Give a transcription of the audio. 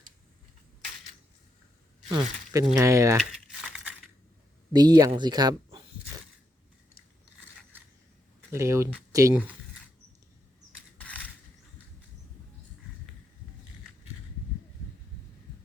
เป็นไงล่ะ ดีอย่างสิครับ เร็วจริง